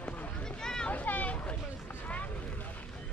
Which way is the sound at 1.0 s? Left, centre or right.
Left.